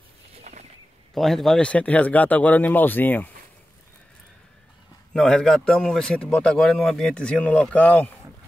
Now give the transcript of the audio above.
Então a gente vai ver se a gente resgata agora o animalzinho. Não, resgatamos, vamos ver se a gente bota agora num ambientezinho no local.